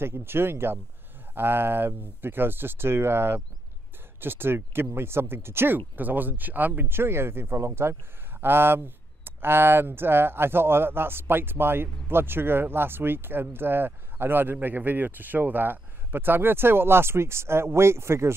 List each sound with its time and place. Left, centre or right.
0.0 s speech: right
5.9 s speech: right